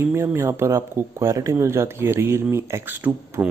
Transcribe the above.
Premium यहाँ पर आपको क्वालिटी मिल जाती है Realme X2 Pro।